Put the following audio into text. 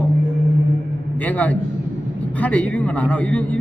내가 팔에 이런 건 안 하고 이런.